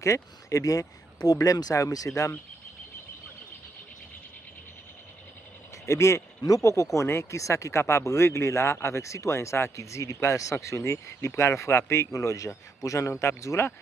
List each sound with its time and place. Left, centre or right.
0.0 s speech: left
2.0 s speech: left
5.9 s speech: left